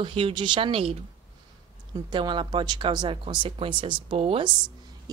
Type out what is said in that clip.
Rio de Janeiro. Então, ela pode causar consequências boas.